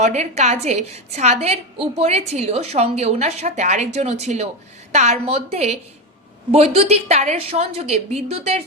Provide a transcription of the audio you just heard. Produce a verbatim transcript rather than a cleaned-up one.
রডের কাজে ছাদের উপরে ছিল, সঙ্গে ওনার সাথে আরেকজনও ছিল। তার মধ্যে বৈদ্যুতিক তারের সংযোগে বিদ্যুতের।